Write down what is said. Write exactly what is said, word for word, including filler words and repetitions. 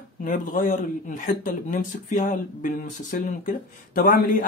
ان هي بتغير الحتة اللي بنمسك فيها بال methicillin وكده. طب اعمل إيه؟